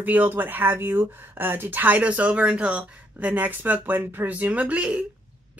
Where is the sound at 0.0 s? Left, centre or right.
Right.